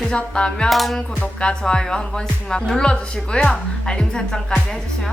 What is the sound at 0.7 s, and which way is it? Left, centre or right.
Music, centre.